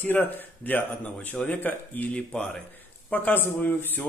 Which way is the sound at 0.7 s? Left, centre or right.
Left.